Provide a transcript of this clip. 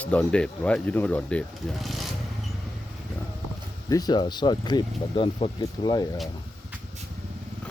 Don Date, right? You know Don Date, yeah. This is a short clip, but don't forget to like.